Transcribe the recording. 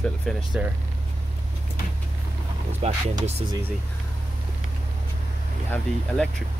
Little finish there. Goes back in just as easy. You have the electric